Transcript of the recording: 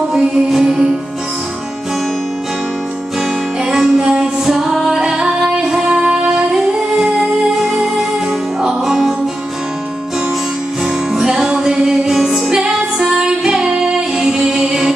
And I thought I had it all. Well, this mess I made it.